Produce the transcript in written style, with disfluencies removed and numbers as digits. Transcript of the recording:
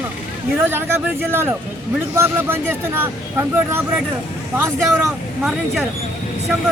ఈరోజు అనకాపల్లి జిల్లాలో ములుగుపాకలో పనిచేస్తున్న కంప్యూటర్ ఆపరేటర్ వాసుదేవరావు మరణించారు. డిసెంబర్.